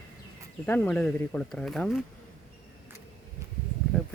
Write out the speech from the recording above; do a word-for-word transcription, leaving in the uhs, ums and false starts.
இதுதான் மெழுகுதிரி கொளுத்துற இடம்.